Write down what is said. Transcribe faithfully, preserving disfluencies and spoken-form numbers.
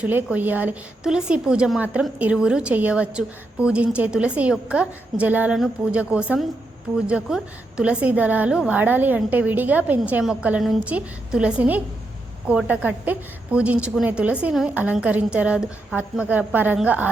కొయ్యాలి. తులసి పూజ మాత్రం ఇరువురు చేయవచ్చు. పూజించే తులసి యొక్క జలాలను పూజ కోసం పూజకు తులసి దళాలు వాడాలి అంటే విడిగా పెంచే మొక్కల నుంచి తులసిని కోట కట్టి పూజించుకునే తులసిని అలంకరించరాదు. ఆత్మపరంగా.